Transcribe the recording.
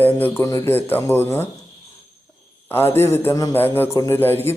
Bank അക്കൗണ്ടിലും എത്താൻ പോകുന്നത്. ആദ്യ വിതരണം ബാങ്ക് അക്കൗണ്ടിലായിരിക്കും.